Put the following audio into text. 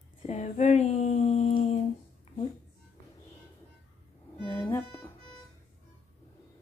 Severin. Uy. Hanap.